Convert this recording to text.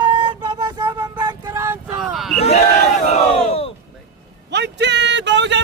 बाबासाहेब आंबेडकरांचा. वंचित बहुजन.